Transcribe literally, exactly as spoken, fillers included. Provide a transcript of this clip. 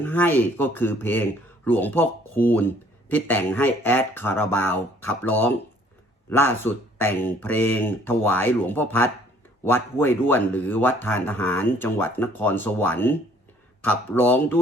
ให้ก็คือเพลงหลวงพ่อคูณที่แต่งให้แอดคาราบาวขับร้อง ล่าสุดแต่งเพลงถวายหลวงพ่อพัด วัดห้วยด้วนหรือวัดทานทหารจังหวัดนครสวรรค์ ขับร้องด้วย